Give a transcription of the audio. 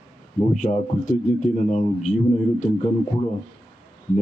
ಬಹುಶಃ ಆ ಕೃತಜ್ಞತೆಯನ್ನು ನಾನು ಜೀವನ ಇರೋ ತನಕನೂ ಕೂಡ.